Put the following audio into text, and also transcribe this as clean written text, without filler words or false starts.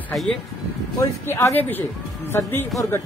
खाइए और इसके आगे पीछे सद्दी और।